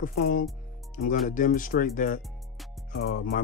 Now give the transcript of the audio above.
Microphone. I'm going to demonstrate that my